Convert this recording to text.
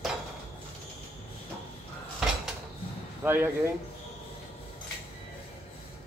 Try again.